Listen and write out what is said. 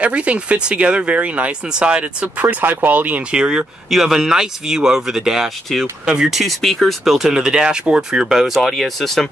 Everything fits together very nice inside. It's a pretty high quality interior. You have a nice view over the dash too of your two speakers built into the dashboard for your Bose audio system.